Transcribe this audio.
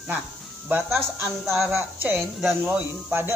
Nah, batas antara chain dan loin pada